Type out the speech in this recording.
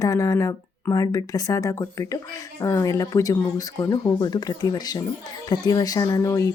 ದಾನನ ಮಾಡಿಬಿಟ್ಟು ಪ್ರಸಾದ ಕೊಟ್ಬಿಟ್ಟು ಎಲ್ಲ ಪೂಜೆ ಮುಗಿಸ್ಕೊಂಡು ಹೋಗೋದು ಪ್ರತಿ ವರ್ಷವೂ. ಪ್ರತಿ ವರ್ಷ ನಾನು ಈ.